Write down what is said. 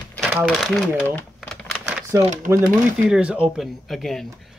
Jalapeno. So when the movie theaters open again,